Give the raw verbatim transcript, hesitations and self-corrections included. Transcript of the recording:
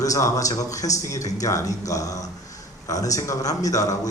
그래서 아마 제가 캐스팅이 된 게 아닌가라는 생각을 합니다라고.